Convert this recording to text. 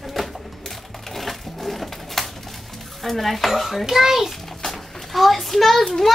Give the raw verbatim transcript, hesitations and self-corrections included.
And then I finish first. Guys! Oh, it smells